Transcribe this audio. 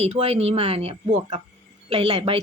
ถ้วยนี้มาเนี่ยบวกกับหลาย ๆ ใบ